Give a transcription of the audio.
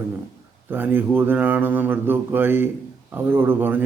താൻ യഹൂദനാണെന്ന് മൊർദെഖായി അവരോട് പറഞ്ഞു.